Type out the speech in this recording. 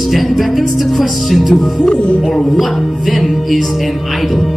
Then beckons the question to who or what then is an idol.